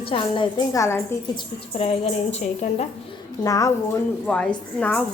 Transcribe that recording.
Channel అయితే ఇంకా అలాంటి పిచ్చి పిచ్చి ప్రయోగాలు ఏం చేయకుండా నా ఓన్ వాయిస్, నా.